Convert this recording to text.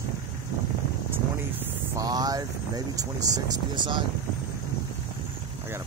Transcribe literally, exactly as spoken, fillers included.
twenty-five, maybe twenty-six P S I. I gotta